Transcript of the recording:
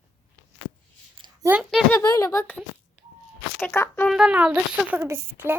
Renkleri de böyle bakın. Decathlon'dan aldık, sıfır bisiklet.